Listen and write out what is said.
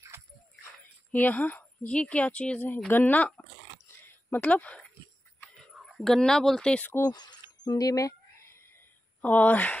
यहाँ ये क्या चीज़ है, गन्ना, मतलब गन्ना बोलते इसको हिंदी में। और।